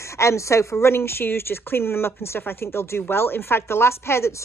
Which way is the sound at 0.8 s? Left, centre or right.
Left.